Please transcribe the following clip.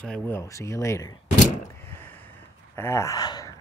I will. See you later. Ah.